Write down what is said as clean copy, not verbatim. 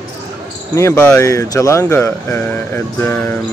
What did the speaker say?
Nearby Jalanga, at the